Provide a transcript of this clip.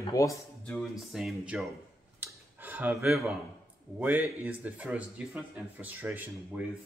Both doing the same job. However, where is the first difference and frustration with